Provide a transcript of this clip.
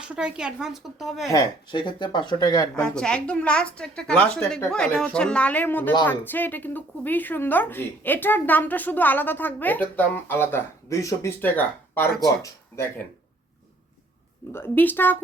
500 টাকা কি অ্যাডভান্স করতে হবে? হ্যাঁ, সেক্ষেত্রে 500 টাকা অ্যাডভান্স। আচ্ছা, একদম লাস্ট একটা কালেকশন দেখবো, এটা হচ্ছে লালের মধ্যে থাকছে, এটা কিন্তু খুবই সুন্দর। এটার দামটা শুধু আলাদা থাকবে? এটার দাম আলাদা, 220 টাকা পার গজ। দেখেন। 20 টাকা।